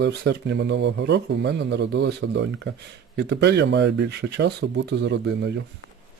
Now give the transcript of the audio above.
В серпні минулого року в мене народилася донька, і тепер я маю більше часу бути з родиною.